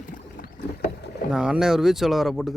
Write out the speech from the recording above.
நான் அண்ணன் ஒரு வீச்சு வலை வர போட்டு.